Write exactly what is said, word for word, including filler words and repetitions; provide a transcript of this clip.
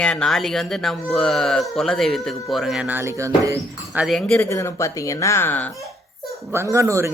நாளைக்கு வந்து நம்ம குலதெய்வத்துக்கு போகிறோங்க. நாளைக்கு வந்து அது எங்கே இருக்குதுன்னு பார்த்தீங்கன்னா வங்கனூருங்க.